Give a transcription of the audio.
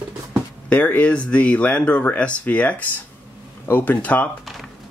There is the Land Rover SVX, open top.